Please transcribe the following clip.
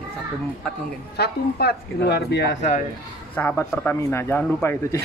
14 mungkin. 14, luar biasa. Sahabat Pertamina, jangan lupa itu.